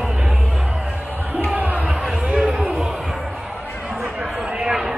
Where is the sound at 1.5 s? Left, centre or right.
Right.